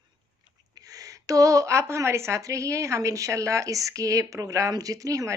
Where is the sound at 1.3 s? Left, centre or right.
Right.